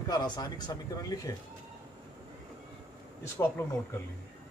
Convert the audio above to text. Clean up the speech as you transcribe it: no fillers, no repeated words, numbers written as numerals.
का रासायनिक समीकरण लिखे, इसको आप लोग नोट कर लीजिए।